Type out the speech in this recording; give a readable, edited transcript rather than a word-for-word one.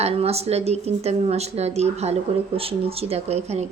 আর মশলা দিয়ে কিন্তু আমি মশলা দিয়ে ভালো করে কষিয়ে নিচ্ছি। দেখো এখানে।